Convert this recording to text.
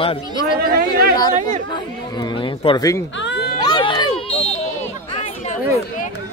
Por fin.